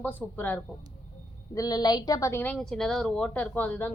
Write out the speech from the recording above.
சூப்பராக இருக்கும். இதில் லைட்டாக பார்த்தீங்கன்னா இங்கே சின்னதாக ஒரு ஓட்டை இருக்கும், அதுதான்.